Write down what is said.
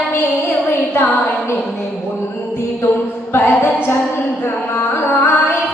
മേറിടാൻ മുന്തിടും പദചന്തമായി.